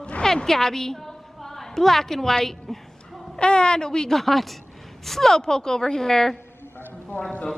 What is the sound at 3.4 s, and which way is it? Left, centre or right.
Speech, centre.